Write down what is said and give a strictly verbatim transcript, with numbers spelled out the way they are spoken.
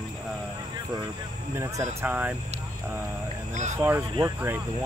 uh, for minutes at a time. Uh, and then as far as work rate, the one